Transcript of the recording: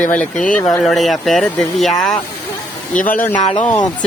இவளுடைய பேரு திவ்யா. இவளும் நாளும்.